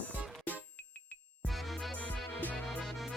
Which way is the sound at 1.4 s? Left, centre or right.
Centre.